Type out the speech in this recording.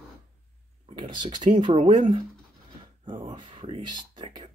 We got a 16 for a win. Oh, a free ticket.